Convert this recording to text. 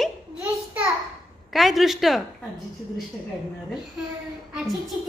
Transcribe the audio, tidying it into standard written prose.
काय दृष्ट? आजीची दृष्ट काढणार आहे. आजीची.